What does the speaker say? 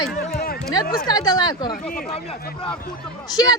Не відпускай далеко. Забрав м'яч, забрав, тут забрав. Ще.